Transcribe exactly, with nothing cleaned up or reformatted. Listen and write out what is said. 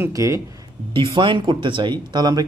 কে define করতে চাই, তাহলে আমরা।